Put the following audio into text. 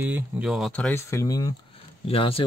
जो authorise filming जहाँ से।